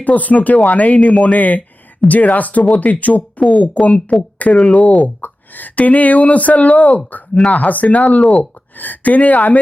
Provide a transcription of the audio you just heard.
প্রশ্ন কেউ আনেইনি মনে যে রাষ্ট্রপতি চুপ্পু কোন পক্ষের লোক, তিনি ইউনূসের লোক না হাসিনার লোক, তিনি।